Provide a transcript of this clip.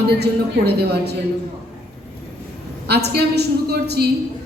আমাদের জন্য করে দেওয়ার জন্য। আজকে আমি শুরু করছি।